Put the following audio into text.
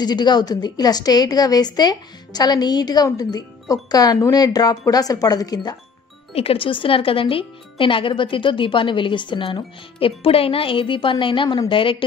జిడ్డుగా అవుతుంది. ఇలా స్ట్రైట్గా వేస్తే చాలా నీట్గా ఉంటుంది, ఒక్క నూనె డ్రాప్ కూడా అసలు పడదు కింద. ఇక్కడ చూస్తున్నారు కదండి, నేను అగరబత్తితో దీపాన్ని వెలిగిస్తున్నాను. ఎప్పుడైనా ఏ దీపాన్నైనా మనం డైరెక్ట్